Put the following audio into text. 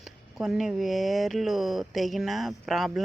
కొన్ని వేర్లు తెగిన ప్రాబ్లం.